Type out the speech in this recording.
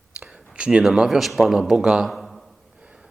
Czy nie namawiasz Pana Boga?